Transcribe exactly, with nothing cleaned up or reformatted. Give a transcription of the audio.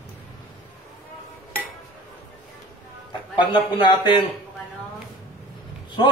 Takpan na po natin. So,